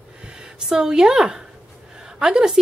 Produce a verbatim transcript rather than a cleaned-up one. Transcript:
So yeah, I'm gonna see.